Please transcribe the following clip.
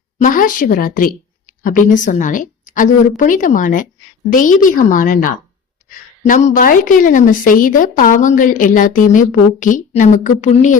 மகா சிவராத்திரி அப்படின்னு சொன்னாலே அது ஒரு புனிதமான தெய்வீகமான நாள். நம் வாழ்க்கையில நம்ம செய்த பாவங்கள் எல்லாத்தையுமே போக்கி நமக்கு புண்ணிய.